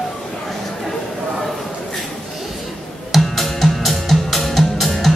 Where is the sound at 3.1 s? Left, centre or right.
Centre.